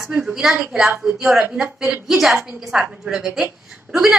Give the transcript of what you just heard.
रुबीना के खिलाफ हुई थी और अभिनव फिर भी जैस्मिन के साथ में जुड़े हुए थे। रुबीना।